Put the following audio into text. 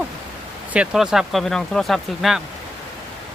เสียโทรศัพท์ก่อนพี่น้องโทรศัพท์ถึกน้ำ.